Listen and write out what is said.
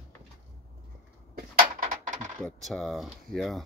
But yeah.